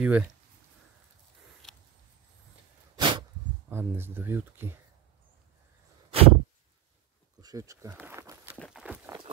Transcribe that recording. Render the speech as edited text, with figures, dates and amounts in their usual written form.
Ładny, zdrowiutki. Koszyczka.